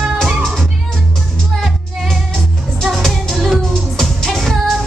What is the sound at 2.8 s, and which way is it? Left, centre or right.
Music, centre.